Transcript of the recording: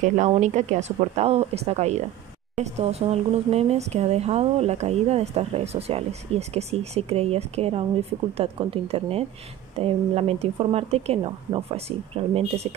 Que es la única que ha soportado esta caída. Estos son algunos memes que ha dejado la caída de estas redes sociales. Y es que sí, si creías que era una dificultad con tu internet, te lamento informarte que no, no fue así. Realmente se